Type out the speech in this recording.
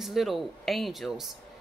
Little angels.